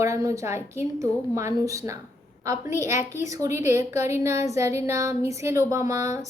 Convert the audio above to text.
গড়ানো যায়, কিন্তু মানুষ না। আপনি একই শরীরে করিনা, জারিনা, মিশেল ওবামা,